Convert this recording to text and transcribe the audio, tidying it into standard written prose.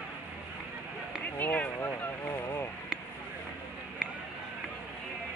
Oh.